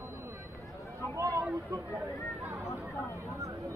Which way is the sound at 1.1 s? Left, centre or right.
Right.